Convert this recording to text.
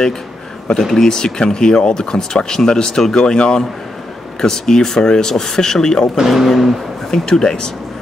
But at least you can hear all the construction that is still going on, because IFA is officially opening in, I think, 2 days.